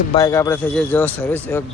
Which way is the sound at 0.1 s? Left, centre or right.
Centre.